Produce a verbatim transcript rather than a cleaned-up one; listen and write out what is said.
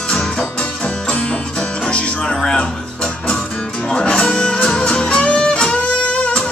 Look who she's running around with. Come on.